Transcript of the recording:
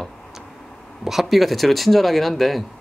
뭐 합비가 대체로 친절하긴 한데.